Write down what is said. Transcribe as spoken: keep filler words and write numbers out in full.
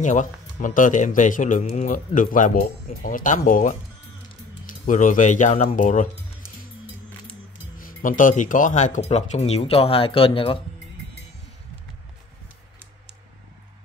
Nha bác. Monster thì em về số lượng cũng được vài bộ, khoảng tám bộ á. Vừa rồi về giao năm bộ rồi. Monster thì có hai cục lọc trong nhiễu cho hai kênh nha các bác.